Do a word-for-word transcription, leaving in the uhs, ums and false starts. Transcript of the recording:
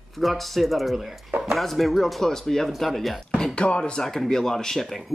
Forgot to say that earlier. You guys have been real close, but you haven't done it yet. And God, is that gonna be a lot of shipping.